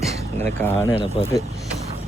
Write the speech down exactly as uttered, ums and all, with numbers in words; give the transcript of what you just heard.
ഇങ്ങനെ കാണുകയാണ്. അപ്പോൾ അത്.